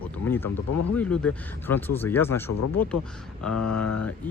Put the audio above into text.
Мені там допомогли люди, французи, я знайшов роботу.